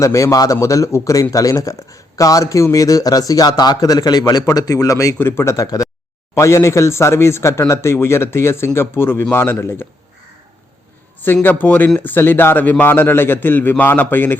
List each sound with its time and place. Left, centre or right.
0.0 s a man's voice: left
3.5 s a man's voice: left
5.1 s a man's voice: left
11.6 s a man's voice: centre